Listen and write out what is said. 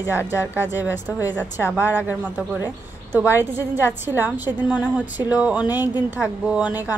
যার যার কাজে ব্যস্ত হয়ে যাচ্ছে আবার আগের মতো করে। তো বাড়িতে যেদিন যাচ্ছিলাম সেদিন মনে হচ্ছিল অনেক দিন থাকবো, অনেক।